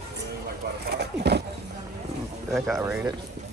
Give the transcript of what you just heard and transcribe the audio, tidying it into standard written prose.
Decorate it.